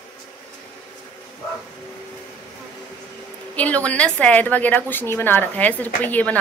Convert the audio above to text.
इन लोगों ने शहद वगैरह कुछ नहीं बना रखा है, सिर्फ ये बना।